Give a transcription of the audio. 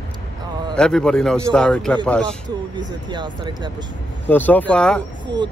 Everybody knows Stary Kleparz. We love to visit, yeah, Stary Kleparz. So far, food.